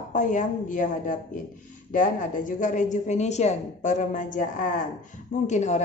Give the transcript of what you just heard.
Apa yang dia hadapin. Dan ada juga rejuvenation, peremajaan. Mungkin orang